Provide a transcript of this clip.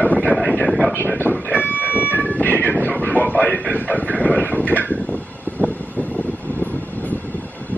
Ein kleine eingleisige Abschnitt und der Gegenzug vorbei ist, dann können wir weiter.